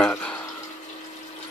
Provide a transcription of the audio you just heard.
That.